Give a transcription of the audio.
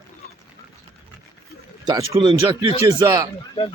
Taç kullanacak bir kez daha.